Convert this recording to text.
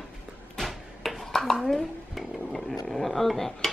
Okay.